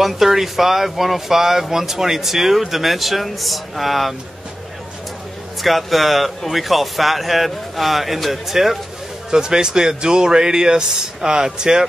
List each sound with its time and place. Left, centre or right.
0.0 s speech: centre
5.6 s speech: centre
9.3 s speech: centre